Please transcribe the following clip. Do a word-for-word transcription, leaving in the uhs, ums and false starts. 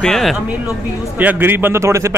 हैं। अमीर लोग भी यूज कर या गरीब बंदा थोड़े से।